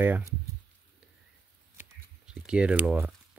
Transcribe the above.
Si quiere lo